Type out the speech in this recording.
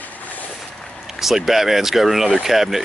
Looks like Batman's grabbing another cabinet